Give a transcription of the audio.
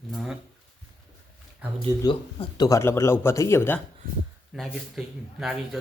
ને આ બધું જો તો ખાટલા બાટલા ઊભા થઈ ગયા બધા. નાગેશ થઈ નાગેશ.